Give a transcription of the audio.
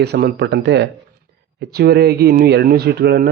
ಸಂಬಂಧಪಟ್ಟಂತೆ ಹೆಚ್ಚುವರಿಯಾಗಿ ಇನ್ನೂ 200 ಸೀಟ್ಗಳನ್ನು.